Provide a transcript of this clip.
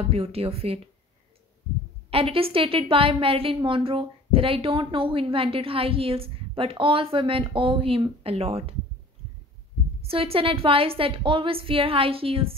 Beauty of it. And it is stated by Marilyn Monroe that I don't know who invented high heels, but all women owe him a lot. So it's an advice that always wear high heels.